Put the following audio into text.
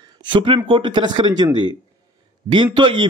Supreme court తిరస్కరించింది. దీంతో ఈ